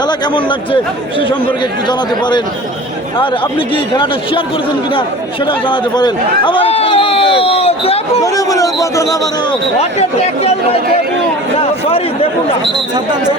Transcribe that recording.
খেলা কেমন লাগছে সে সম্পর্কে একটু জানাতে পারেন। আর আপনি কি খেলাটা শেয়ার করেছেন কিনা সেটাও জানাতে পারেন। আবার শরীফুলের পতন আবারও। What a tackle by Debu. না, সরি, দেবু না।